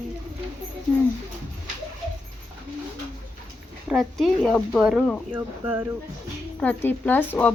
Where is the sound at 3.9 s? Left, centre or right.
Centre.